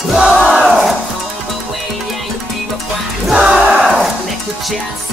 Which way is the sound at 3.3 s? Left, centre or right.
Centre.